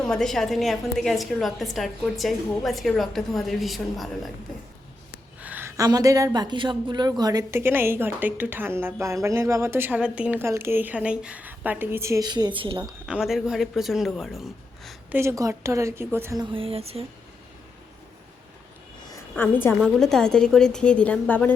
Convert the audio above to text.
তোমাদের সাথে নিয়ে এখন থেকে আজকের ব্লগটা স্টার্ট করছি। I hope আজকের ব্লগটা তোমাদের ভীষণ ভালো লাগবে। আমাদের আর বাকি সবগুলোর ঘরের থেকে না এই ঘরটা একটু ঠান্ডা। বাবানের বাবা তো সারা দিন কালকে এইখানেই পাটি বিছিয়ে শুয়েছিল, আমাদের ঘরে প্রচণ্ড গরম। তো এই যে ঘর ঠর আর কি গোছানো হয়ে গেছে। আমি জামাগুলো তাড়াতাড়ি করে ধুয়ে দিলাম। বাবানের।